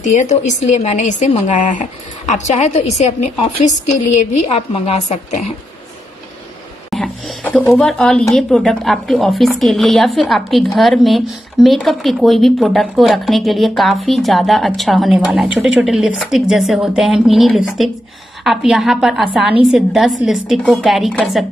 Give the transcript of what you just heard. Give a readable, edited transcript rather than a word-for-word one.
है, तो इसलिए मैंने इसे मंगाया है। आप चाहे तो इसे अपने ऑफिस के लिए भी आप मंगा सकते हैं। तो ओवरऑल ये प्रोडक्ट आपके ऑफिस के लिए या फिर आपके घर में मेकअप के कोई भी प्रोडक्ट को रखने के लिए काफी ज्यादा अच्छा होने वाला है। छोटे छोटे लिपस्टिक जैसे होते हैं, मिनी लिपस्टिक, आप यहाँ पर आसानी से 10 लिपस्टिक को कैरी कर सकते।